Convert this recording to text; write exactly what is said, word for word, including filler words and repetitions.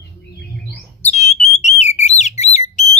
(no speech)